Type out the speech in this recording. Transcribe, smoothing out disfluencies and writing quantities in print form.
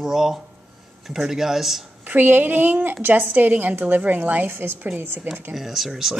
Overall, compared to guys. Creating, gestating, and delivering life is pretty significant. Yeah, seriously.